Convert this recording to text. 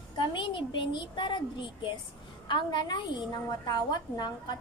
Kami ni Benita Rodriguez ang nanahi ng watawat ng